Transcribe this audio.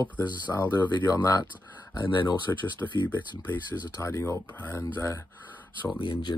I'll do a video on that, and then also just a few bits and pieces of tidying up and sorting the engine.